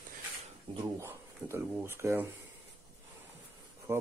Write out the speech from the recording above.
Друг. Это львовская.